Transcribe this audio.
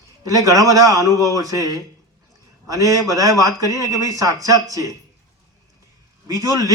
એટલે ઘણા બધા અનુભવો છે અને બધાએ વાત કરીને કે ભાઈ સાક્ષાત છે. બીજો.